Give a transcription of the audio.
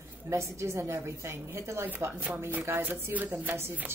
Messages and everything. Hit the like button for me, you guys. Let's see what the message